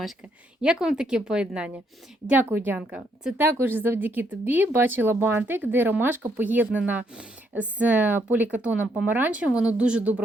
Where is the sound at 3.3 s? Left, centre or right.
Right.